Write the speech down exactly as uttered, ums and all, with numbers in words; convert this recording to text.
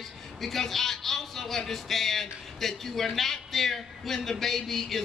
Because I also understand that you are not there when the baby is.